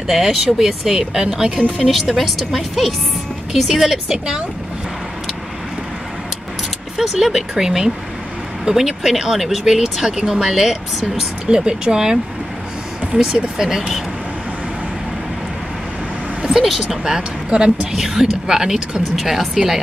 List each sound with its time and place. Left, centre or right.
0.0 s speech: centre
2.1 s a woman's voice: centre
7.0 s speech: centre
11.4 s speech: centre
16.4 s speech: centre